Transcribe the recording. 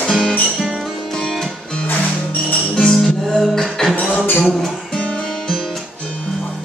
This clock crumble.